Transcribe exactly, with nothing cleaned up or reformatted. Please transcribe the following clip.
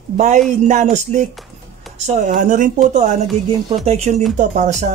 By Nanoslick. So ano rin po to, ah, nagiging protection din to para sa